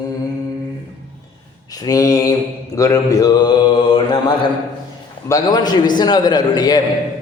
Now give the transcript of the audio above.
ஸ்ரீ குருப்யோ நமக. பகவான் ஸ்ரீ விஸ்வநாதர் அருளிய.